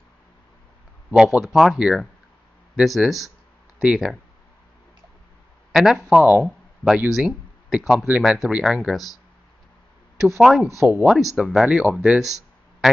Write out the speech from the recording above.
Well, for the part here, this is theta. And I found by using the complementary angles. To find for what is the value of this